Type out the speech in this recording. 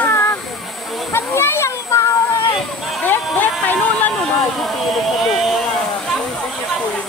อันนี้ยังเบาเลย เด็กไปนู่นแล้วหนู ทุกปีเลยสนุก ไม่คุย